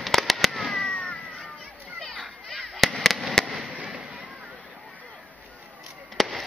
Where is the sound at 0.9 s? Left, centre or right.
Left.